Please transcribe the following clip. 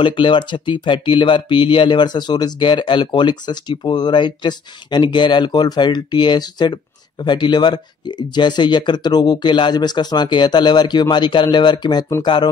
Liver क्षति, fatty liver, पीलिया, liver cirrhosis, गैर अल्कोहलिक स्टीटोहेपेटाइटिस यानी गैर alcohol fatty acid fatty liver जैसे यकृत रोगों के इलाज में इसका इस्तेमाल किया जाता है। लिवर की बीमारी कारण लिवर के महत्वपूर्ण कार्यों।